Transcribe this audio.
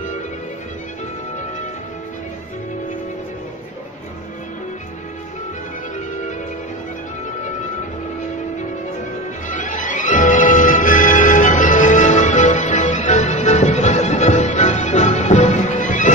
(no speech)